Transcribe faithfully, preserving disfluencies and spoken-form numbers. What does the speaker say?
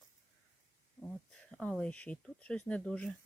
От, але ще й тут щось не дуже.